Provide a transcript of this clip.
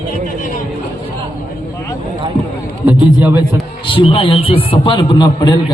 नक्कीच यावेळेस शिवराय यांचं सपान पुन्हा पडेल का?